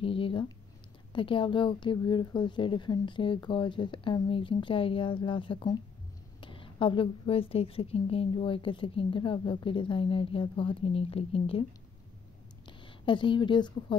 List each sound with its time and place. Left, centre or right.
0.0 s a woman's voice: centre
12.6 s speech: centre